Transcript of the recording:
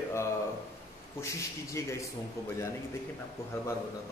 कोशिश कीजिएगा इस सॉन्ग को बजाने की। देखिए मैं आपको हर बार बताता हूँ।